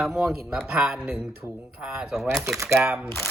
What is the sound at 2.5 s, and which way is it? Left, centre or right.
Speech, right.